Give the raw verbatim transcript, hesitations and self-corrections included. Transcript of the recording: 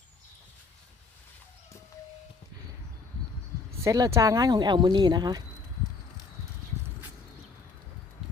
เสร็จแล้วจ้างานของแอลมื้อนี้นะคะ